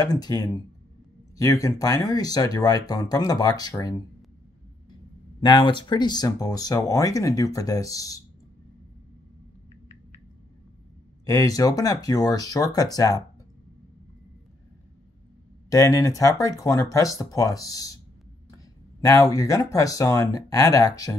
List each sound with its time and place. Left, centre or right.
0.0 s speech: centre
5.4 s speech: centre
11.2 s speech: centre
15.7 s speech: centre
18.9 s speech: centre